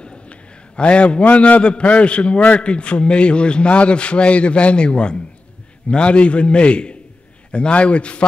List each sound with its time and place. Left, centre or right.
0.0 s a sound: left
1.2 s a man's voice: left
1.6 s a man's voice: left